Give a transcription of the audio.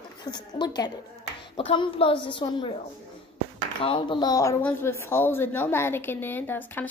Look at it. But comment below, is this one real? Comment below are the ones with holes and no magic in it. That's kind of.